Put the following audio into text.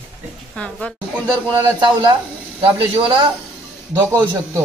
चुकून जर कोणाला चावला तर आपल्या जीवाला धोका होऊ शकतो.